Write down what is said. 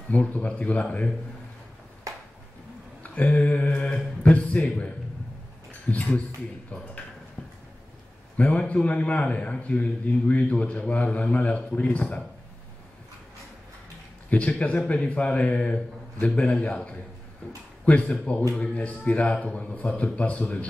Molto particolare, persegue il suo istinto, ma è anche un animale, anche l'individuo giaguaro, un animale altruista, che cerca sempre di fare del bene agli altri. Questo è un po' quello che mi ha ispirato quando ho fatto il passo del